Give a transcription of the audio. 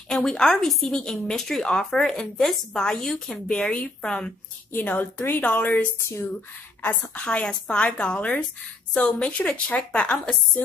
And we are receiving a mystery offer, and this value can vary from, you know, $3 to as high as $5. So make sure to check, but I'm assuming